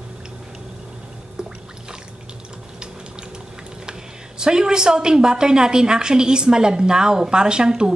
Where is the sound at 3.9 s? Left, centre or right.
Centre.